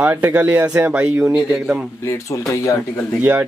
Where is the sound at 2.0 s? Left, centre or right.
Left.